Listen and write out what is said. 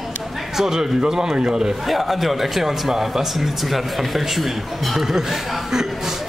So, JB, was machen wir denn gerade? Ja, Anton, erklär uns mal, was sind die Zutaten von Feng Shui?